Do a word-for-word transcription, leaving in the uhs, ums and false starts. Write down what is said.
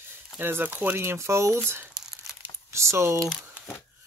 It is accordion folds. So.